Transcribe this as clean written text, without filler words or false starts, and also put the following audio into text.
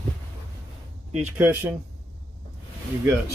Each cushion, you've got